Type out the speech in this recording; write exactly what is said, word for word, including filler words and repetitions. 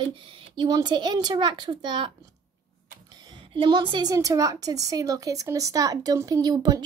You want to interact with that. And then once it's interacted, see, look, it's gonna start dumping you a bunch.